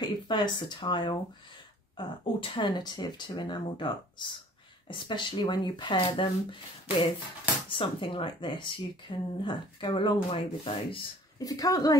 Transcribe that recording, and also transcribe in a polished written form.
Pretty versatile alternative to enamel dots, especially when you pair them with something like this. You can go a long way with those. If you can't lay